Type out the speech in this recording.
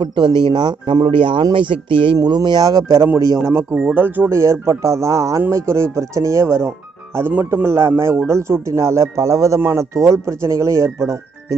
சாப்பிட்டு வந்தீங்கன்னா நம்மளுடைய ஆண்மை சக்தியை முழுமையாக பெற முடியும். நமக்கு உடல் சூடு ஏற்பட்டால் தான் ஆண்மை குறைவு பிரச்சனையே வரும். அது மட்டும் இல்லாமல் உடல் சூட்டினால பலவிதமான தோல் பிரச்சனைகளும் ஏற்படும்.